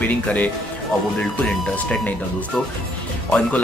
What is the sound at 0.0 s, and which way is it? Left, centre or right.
Speech, centre.